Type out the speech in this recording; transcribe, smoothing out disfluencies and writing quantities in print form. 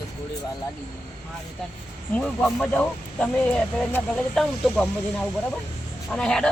થોડી વાર લાગી ગઈ. હા, હું ગામમાં જાઉં, તમે પેલા ઘરે જતા, હું તો ગામમાં જઈને આવું, બરાબર? અને હેડો.